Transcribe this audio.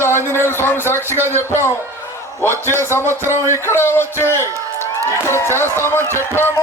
ఆంజనేయుల స్వామి సాక్షిగా చెప్పాం, వచ్చే సంవత్సరం ఇక్కడే వచ్చి ఇక్కడ చేస్తామని చెప్పాము.